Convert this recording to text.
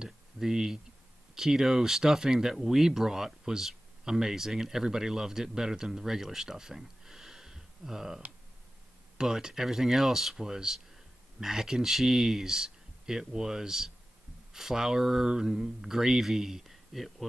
The keto stuffing that we brought was amazing, and everybody loved it better than the regular stuffing. But everything else was mac and cheese. It was flour and gravy. It